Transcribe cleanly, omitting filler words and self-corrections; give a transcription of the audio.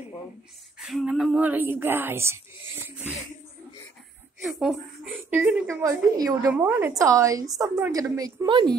I'm gonna murder you guys. Well, you're gonna get my video demonetized. I'm not gonna make money.